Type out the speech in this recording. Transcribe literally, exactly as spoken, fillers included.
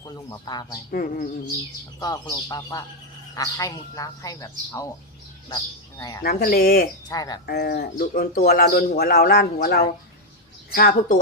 คุณลุงหมอปลาไป อืมอืมอืม แล้วก็คุณลุงปลาว่าอ่ะให้มุดน้ำให้แบบเอาแบบยังไงอ่ะ น้ำทะเล ใช่แบบ เออโดนตัวเราโดนหัวเราล้านหัวเราฆ่าพวกตัว